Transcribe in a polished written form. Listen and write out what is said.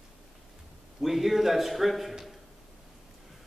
We hear that scripture.